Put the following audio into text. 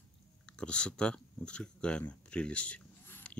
Красота, смотри, какая она прелесть.